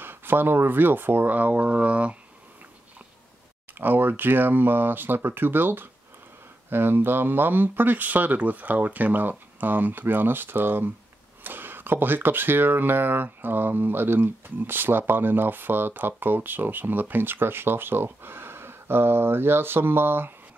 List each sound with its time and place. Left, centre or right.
0.0 s speech: right
3.7 s speech: right